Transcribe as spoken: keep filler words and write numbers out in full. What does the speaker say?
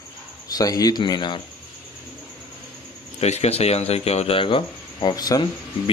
शहीद मीनार। तो इसका सही आंसर क्या हो जाएगा? Option B.